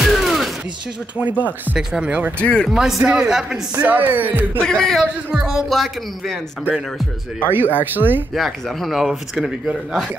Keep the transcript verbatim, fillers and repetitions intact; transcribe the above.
Shoes! These shoes were twenty bucks. Thanks for having me over. Dude, my style effing sucks, dude. Look at me, I was just wearing all black and Vans. I'm very nervous for this video. Are you actually? Yeah, because I don't know if it's gonna be good or not.